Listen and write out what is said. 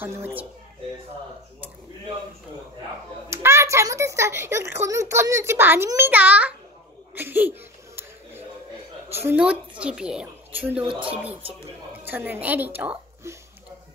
건우 집. 아, 잘못했어요. 여기 건우 집 아닙니다. 준호 집이에요. 준호 TV 집. 저는 에리죠.